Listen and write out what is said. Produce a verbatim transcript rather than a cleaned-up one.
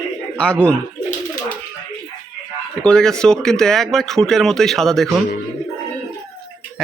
আগুন। এই কবুতরের চোখ কিন্তু একবার ঠোঁটের মতোই সাদা, দেখুন।